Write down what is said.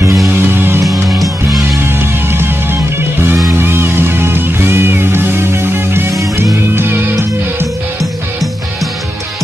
(no speech)